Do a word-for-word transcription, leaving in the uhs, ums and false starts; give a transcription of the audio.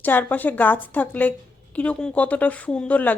চারপাশে গাছ থাকলে কীরকম কতটা সুন্দর লাগে।